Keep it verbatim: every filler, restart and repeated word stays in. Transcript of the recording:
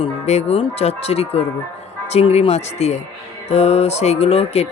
বেগুন চচ্চড়ি করব চিংড়ি মাছ দিয়ে, তো সেইগুলো কেটে।